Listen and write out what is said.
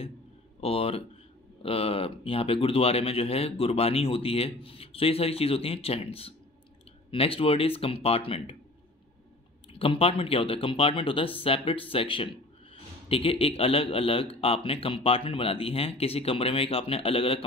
और यहाँ पे गुरुद्वारे में जो है गुरबानी होती है। सो ये सारी चीज़ होती हैं chants. Next word is compartment. Compartment क्या होता है? कंपार्टमेंट होता है सेपरेट सेक्शन, ठीक है। एक अलग अलग आपने कंपार्टमेंट बना दी है किसी कमरे में, एक आपने अलग अलग।